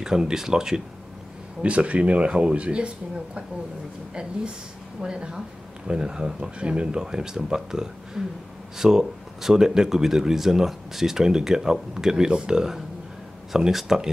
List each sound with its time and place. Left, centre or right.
0.0 s speech: centre
1.6 s speech: right
4.1 s speech: centre